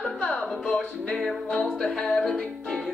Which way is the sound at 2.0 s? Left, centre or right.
Centre.